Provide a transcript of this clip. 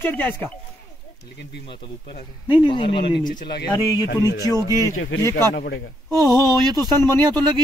क्या इसका? लेकिन बीमा तो ऊपर आ गया। नहीं नहीं नहीं नहीं, नीचे चला गया। अरे ये तो नीचे हो गए, ये करना पड़ेगा। ओहो, ये तो सन बनिया तो लगी।